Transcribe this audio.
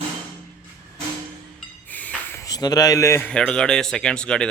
ಸ್ನೇಹಿತರೆ, ಇಲ್ಲಿ ಎರಡು ಗಾಡಿ ಸೆಕೆಂಡ್ಸ್ ಗಾಡಿ.